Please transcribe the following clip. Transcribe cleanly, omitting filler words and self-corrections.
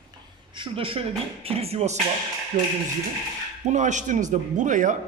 Şurada şöyle bir priz yuvası var gördüğünüz gibi. Bunu açtığınızda buraya